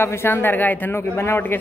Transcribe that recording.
काफी शानदार गाय, थनों की बनावट के।